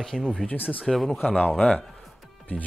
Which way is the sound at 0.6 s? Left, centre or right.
Left.